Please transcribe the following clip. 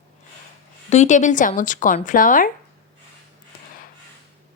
2 table চামচ cornflour.